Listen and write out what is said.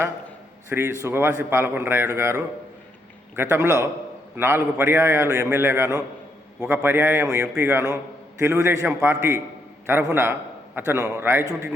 శ్రీ సుగవాసి పాలకొండరాయుడు గారు గతంలో 4 పర్యాయాలు ఎమ్మెల్యేగాను, ఒక పర్యాయం ఎంపీగాను తెలుగుదేశం పార్టీ తరఫున అతను రాయచోటి.